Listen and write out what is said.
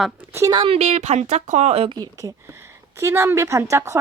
키남빌 반짝 컬 여기 이렇게 키남빌 반짝.